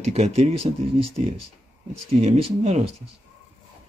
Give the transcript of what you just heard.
Ότι κατήργησαν τις νηστείες, έτσι, και γεμίσαν αρρώστιες.